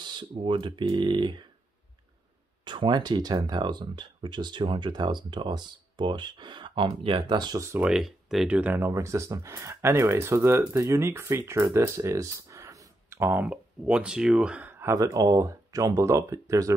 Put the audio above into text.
This would be 20 10,000, which is 200,000 to us. But yeah, that's just the way they do their numbering system. Anyway, so the unique feature of this is, once you have it all jumbled up, there's a